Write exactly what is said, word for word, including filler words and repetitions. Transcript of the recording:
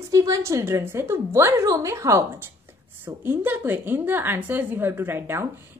Sixty one children है, तो one row में how much? So in the in the answers you have to write down.